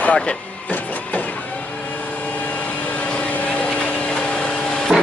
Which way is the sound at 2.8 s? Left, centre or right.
Left.